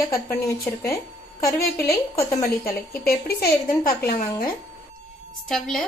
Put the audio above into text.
Cut பண்ணி வச்சிருக்கேன். கருவேப்பிலை, கொத்தமல்லி தழை. இப்போ எப்படி செய்யறதுன்னு பார்க்கலாம் வாங்க. ஸ்டவ்ல